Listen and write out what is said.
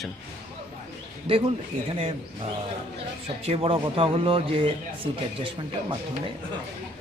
দেখুন, এখানে সবচেয়ে বড় কথা হলো যে সিট অ্যাডজাস্টমেন্টের মাধ্যমে।